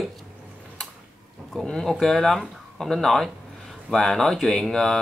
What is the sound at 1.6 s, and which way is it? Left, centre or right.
Speech, centre.